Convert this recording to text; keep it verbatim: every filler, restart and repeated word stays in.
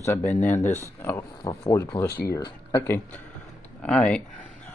I've been in this uh, for forty plus years. Okay. All right.